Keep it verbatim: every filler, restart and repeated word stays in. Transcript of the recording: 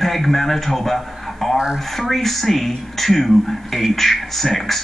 Manitoba, R three C two H six.